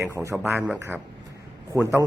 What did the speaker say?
ยงของชาวบ้านบ้างครับ คุณต้อง